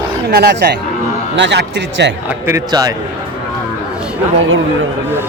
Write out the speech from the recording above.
মেলা চাই না, 38 চাই। 38 চাই।